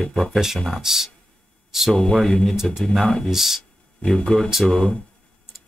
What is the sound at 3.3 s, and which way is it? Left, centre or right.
Speech, centre.